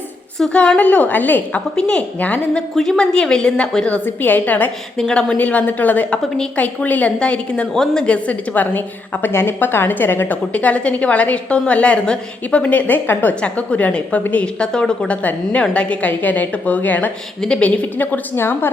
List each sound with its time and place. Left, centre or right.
0.5 s a woman's voice: centre
1.7 s a woman's voice: centre
2.6 s a woman's voice: centre
4.0 s a woman's voice: left
4.9 s a woman's voice: centre; by 10.3 s left
10.5 s a woman's voice: centre
17.4 s a woman's voice: centre
17.9 s a woman's voice: left